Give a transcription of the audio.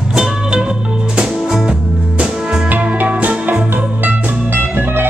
(no speech)